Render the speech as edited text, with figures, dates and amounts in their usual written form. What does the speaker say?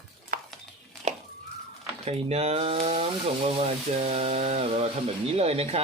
ไข่น้ำของวาวาจ้าวาวาทำแบบนี้เลยนะคะ